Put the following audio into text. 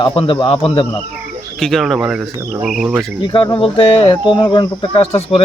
আপন দেবনাথ। কি কারণে মারা গেছে, আপনার কোনো খবর পাইছেন? কি কারণে বলতে, তো মনে করেন টুকটাক কাজ টাজ করে।